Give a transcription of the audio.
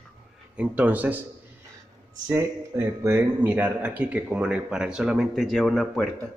Entonces, se pueden mirar aquí que como en el paral solamente lleva una puerta,